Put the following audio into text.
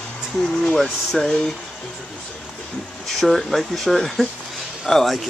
Team USA shirt, Nike shirt. I like